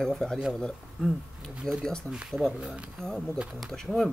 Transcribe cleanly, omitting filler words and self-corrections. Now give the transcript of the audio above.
هيوافق عليها ولا لا. الفيديوهات دي أصلا تعتبر يعني موجب 18. المهم.